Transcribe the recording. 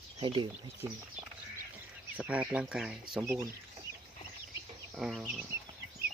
ให้ดื่มให้กิน สภาพร่างกายสมบูรณ์